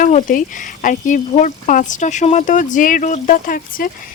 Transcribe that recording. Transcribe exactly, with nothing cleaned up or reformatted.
হতেই আর কি ভোর পাঁচটার সময় তো যে রোদটা থাকছে।